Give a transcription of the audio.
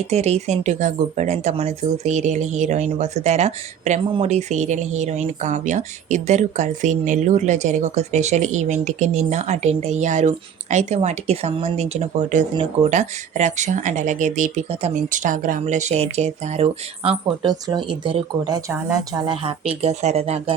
అయితే రీసెంట్గా Guppedantha Manasu serial heroine Vasudhara, Brahmamudi serial heroine Kavya ఇద్దరు కలిసి నెల్లూరులో జరిగే ఒక స్పెషల్ ఈవెంట్కి నిన్న అటెండ్ అయ్యారు. అయితే వాటికి సంబంధించిన ఫొటోస్ను కూడా రక్ష అండ్ అలాగే దీపిక తమ ఇన్స్టాగ్రామ్లో షేర్ చేశారు. ఆ ఫొటోస్లో ఇద్దరు కూడా చాలా చాలా హ్యాపీగా సరదాగా.